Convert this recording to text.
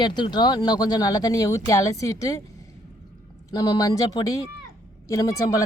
எடுத்துக்கிட்டோம். இன்னும் கொஞ்சம் நல்ல தண்ணியை ஊற்றி அலசிட்டு நம்ம மஞ்சள் பொடி, எலுமிச்சம்பழ.